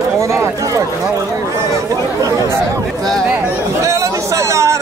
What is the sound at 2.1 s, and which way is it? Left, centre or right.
Chatter, right.